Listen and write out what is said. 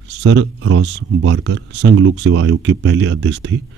Sir Ross Barker संघ लोक सेवा आयोग के पहले अध्यक्ष थे।